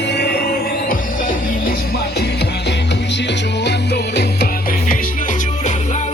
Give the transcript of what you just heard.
ইলিশ মাঝখানে খুশি ছোঁয়া তোর প্রাণে কৃষ্ণচূড়া।